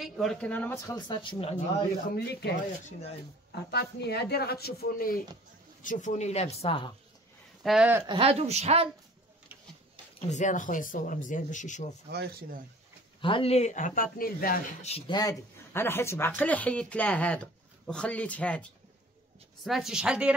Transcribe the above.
ولكن أنا ما تخلصاتش من عندي، نقول لكم اللي كاين. هاي أختي نعيمه. عطاتني هادي راه غتشوفوني لابساها. هادو بشحال؟ مزيان أخويا صور مزيان باش يشوف. هاي أختي نعيمه. ها اللي عطاتني البارح، شد هادي، أنا حيت بعقلي حيدت لها هادو وخليت هادي. سمعتي شحال دايرة؟